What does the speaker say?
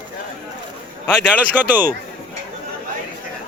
ভাই ঢেঁড়স কত?